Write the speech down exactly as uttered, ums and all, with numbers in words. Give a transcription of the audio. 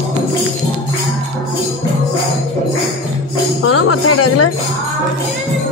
मत्था टेक ले।